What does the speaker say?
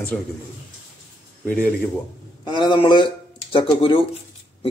ശ്രമിക്കുന്നത്. വീഡിയോയിലേക്ക് പോവാം. അങ്ങനെ നമ്മൾ ചക്കക്കുരു.